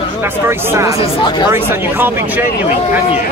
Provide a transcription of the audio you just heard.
That's very sad. Very sad. You can't be genuine, can you?